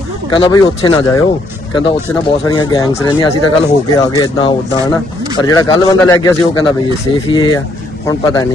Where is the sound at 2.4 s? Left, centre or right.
Centre.